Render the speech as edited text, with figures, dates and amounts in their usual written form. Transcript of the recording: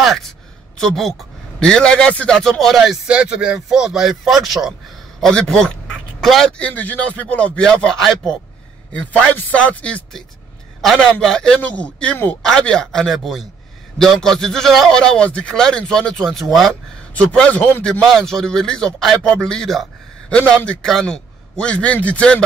Act to book. The illegal sit-at-home order is said to be enforced by a faction of the proscribed Indigenous People of Biafra, IPOB, in five southeast states: Anambra, Enugu, Imo, Abia, and Ebonyi. The unconstitutional order was declared in 2021 to press home demands for the release of IPOB leader Nnamdi Kanu, who is being detained by